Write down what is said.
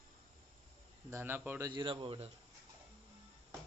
धना पावडर, जिरा पावडर.